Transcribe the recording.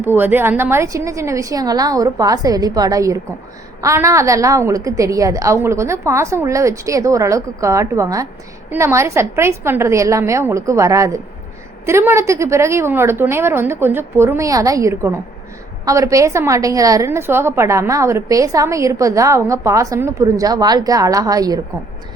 அனுப்புவது, அந்த மாதிரி சின்ன சின்ன விஷயங்கள்லாம் ஒரு பாச வெளிப்பாடாக இருக்கும். ஆனால் அதெல்லாம் அவங்களுக்கு தெரியாது. அவங்களுக்கு வந்து பாசம் உள்ளே வச்சுட்டு ஏதோ ஓரளவுக்கு காட்டுவாங்க. இந்த மாதிரி சர்ப்ரைஸ் பண்ணுறது எல்லாமே அவங்களுக்கு வராது. திருமணத்துக்கு பிறகு இவங்களோட துணைவர் வந்து கொஞ்சம் பொறுமையாக தான் இருக்கணும். அவர் பேச மாட்டேங்கிறாருன்னு சோகப்படாமல் அவர் பேசாமல் இருப்பது தான் அவங்க பாசம்னு புரிஞ்சால் வாழ்க்கை அழகாக இருக்கும்.